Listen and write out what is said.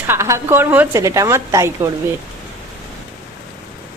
যা করবো ছেলেটা আমার তাই করবে।